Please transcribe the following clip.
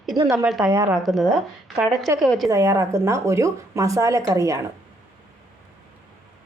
ഇന്ന് നമ്മൾ തയ്യാറാക്കുന്നത് കടച്ചക്ക വെച്ച് തയ്യാറാക്കുന്ന ഒരു മസാലക്കറിയാണ്.